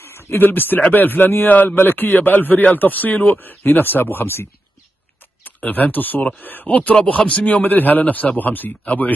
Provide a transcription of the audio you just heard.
إذا لبست العباية الفلانية الملكية ب1000 ريال تفصيل، هي نفسها أبو 50. فهمت الصورة؟ غترة أبو 500 ومدري هلا نفسها أبو 50، أبو.